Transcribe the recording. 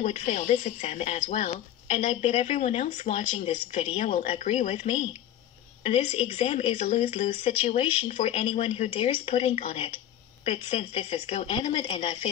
Would fail this exam as well, and I bet everyone else watching this video will agree with me. This exam is a lose-lose situation for anyone who dares put ink on it. But since this is GoAnimate and I fail